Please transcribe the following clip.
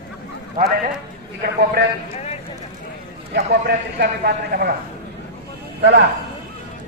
झाले ना? इकडे कोपऱ्यात, या कोपऱ्यात रिकामी पात्र का बघा. चला.